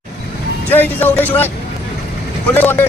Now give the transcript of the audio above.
Jai Jijau, Jai Shivray. Phule Ambedkar.